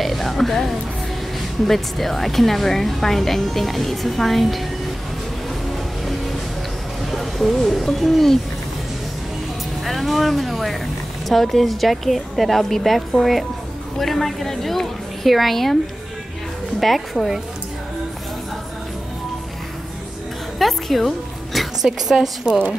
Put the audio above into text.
Though. It does. But still, I can never find anything I need to find. Ooh, look at me. I don't know what I'm gonna wear. Told this jacket that I'll be back for it. What am I gonna do? Here I am, back for it. That's cute. Successful.